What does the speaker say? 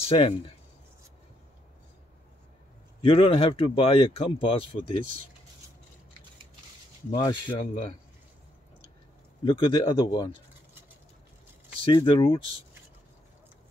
Sand. You don't have to buy a compass for this. MashaAllah. Look at the other one. See the roots?